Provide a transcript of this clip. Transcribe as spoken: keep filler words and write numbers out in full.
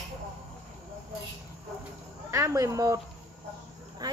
A mười một.